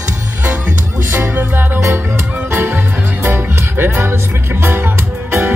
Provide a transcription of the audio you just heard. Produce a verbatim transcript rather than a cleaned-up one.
You know I seen a lot of what the world can do, and it's breaking my heart.